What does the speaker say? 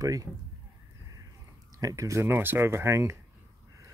Be. That gives a nice overhang.